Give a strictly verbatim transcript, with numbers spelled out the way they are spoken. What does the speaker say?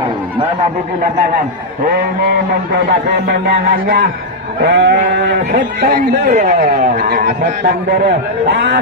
Memasuki lapangan ini mencoba kemenangannya. Eh, Setang Boro, Setang Boro.